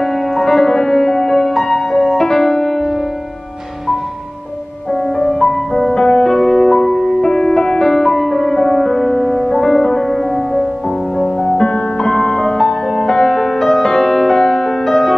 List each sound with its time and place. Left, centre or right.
0.0 s music: centre
5.2 s music: centre
11.4 s music: left; by 15.1 s centre